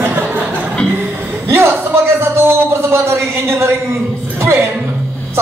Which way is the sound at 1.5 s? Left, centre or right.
Right.